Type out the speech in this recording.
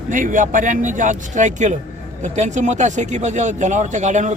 नाही, व्यापाऱ्यांनी जे आज स्ट्राईक केलं तर त्यांचं मत असं आहे की बा जनावरच्या गाड्यांवर.